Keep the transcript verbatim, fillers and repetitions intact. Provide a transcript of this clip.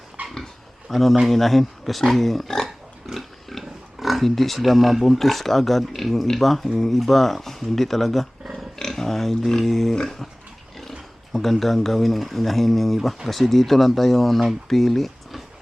ano ng inahin kasi hindi sila mabuntis kaagad. Yung iba, yung iba hindi talaga. Ah, hindi magandang gawin ng inahin yung iba kasi dito lang tayo nagpili.